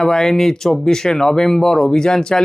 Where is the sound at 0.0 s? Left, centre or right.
Centre.